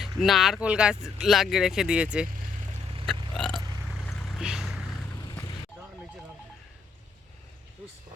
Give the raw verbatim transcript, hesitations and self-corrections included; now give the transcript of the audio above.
নারকোল গাছ লাগিয়ে রেখে দিয়েছে।